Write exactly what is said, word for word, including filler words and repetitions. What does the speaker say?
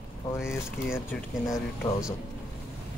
और ये इसकी एयरजेट किनारी ट्राउज़र।